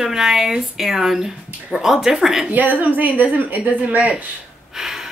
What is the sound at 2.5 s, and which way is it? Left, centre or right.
A woman's voice, right.